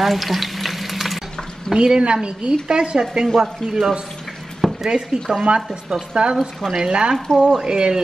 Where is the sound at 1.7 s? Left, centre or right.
Right.